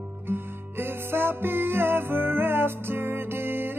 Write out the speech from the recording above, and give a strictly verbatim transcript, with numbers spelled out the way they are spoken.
If happy ever after did.